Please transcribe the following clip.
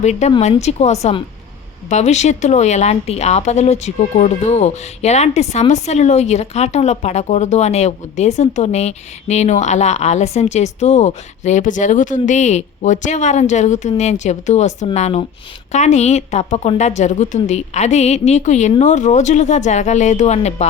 బిడ్డ మంచి కోసం, భవిష్యత్తులో ఎలాంటి ఆపదలో చిక్కకూడదు, ఎలాంటి సమస్యలలో ఇరకాటంలో పడకూడదు అనే ఉద్దేశంతోనే నేను అలా ఆలస్యం చేస్తూ రేపు జరుగుతుంది, వచ్చే వారం జరుగుతుంది అని చెబుతూ వస్తున్నాను. కానీ తప్పకుండా జరుగుతుంది. అది నీకు ఎన్నో రోజులుగా జరగలేదు అనే.